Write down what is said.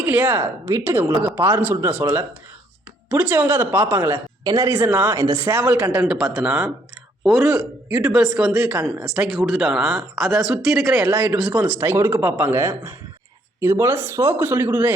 பிடிக்கலையா விட்டுருங்க, உங்களுக்கு பாருன்னு சொல்லிட்டு நான் சொல்லலை. பிடிச்சவங்க அதை பார்ப்பாங்களே. என்ன ரீசன்னா, இந்த சேவல் கண்டென்ட் பார்த்தோன்னா ஒரு யூடியூபர்ஸ்க்கு வந்து ஸ்ட்ரைக் கொடுத்துட்டாங்கன்னா அதை சுற்றி இருக்கிற எல்லா யூடியூபர்ஸுக்கும் அந்த ஸ்ட்ரைக் கொடுக்க பார்ப்பாங்க. இது போல் சோக்கு சொல்லி கொடுக்குற.